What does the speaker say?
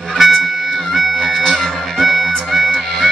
(no speech)